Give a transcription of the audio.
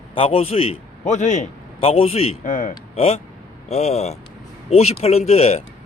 박오수이. 보수이. 박오수이. 예. 어? 어. 58년도에.